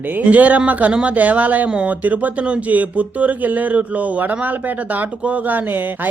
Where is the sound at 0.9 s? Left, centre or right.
Centre.